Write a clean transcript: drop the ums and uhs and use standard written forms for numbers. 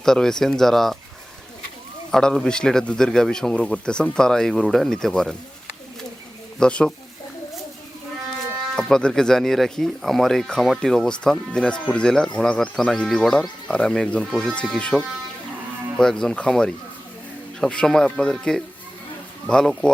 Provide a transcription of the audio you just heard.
রয়েছেন যারা 18-20 লিটার দুধের গাভী সংগ্রহ করতে চান, তারা এই গরুটা নিতে পারেন। দর্শক, আপনাদেরকে জানিয়ে রাখি, আমার এই খামারটির অবস্থান দিনাজপুর জেলা, ঘোড়াঘাট থানা, হিলি বর্ডার। আর আমি একজন পশু চিকিৎসক ও একজন খামারি। সবসময় আপনাদেরকে ভালো।